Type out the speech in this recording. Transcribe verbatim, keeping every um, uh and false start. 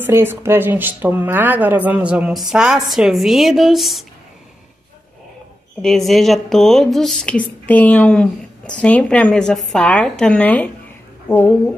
Fresco pra gente tomar. Agora vamos almoçar, servidos. Desejo a todos que tenham sempre a mesa farta, né? Ou